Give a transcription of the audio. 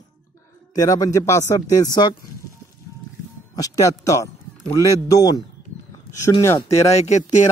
13 पंचे 65, 13 सक 78, उरले 2 0, 13 एके 13.